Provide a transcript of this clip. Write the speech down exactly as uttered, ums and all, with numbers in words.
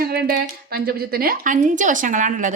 വശങ്ങളുണ്ട്? പഞ്ചഭുജത്തിന് അഞ്ച് വശങ്ങളാണുള്ളത്.